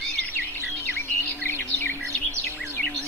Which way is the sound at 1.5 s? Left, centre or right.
Left.